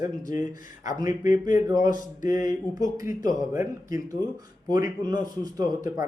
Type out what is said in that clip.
যে আপনি পেঁপের রস দিয়ে উপকৃত হবেন কিন্তু পরিপূর্ণ সুস্থ হতে পারবেন।